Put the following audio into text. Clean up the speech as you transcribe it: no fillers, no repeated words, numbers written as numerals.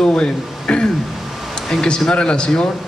En que si una relación.